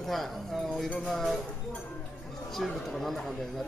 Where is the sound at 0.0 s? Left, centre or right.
Centre.